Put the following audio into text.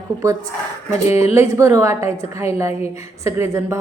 खूपच म्हणजे लईच बरं वाटायचं खायला हे सगळेजण.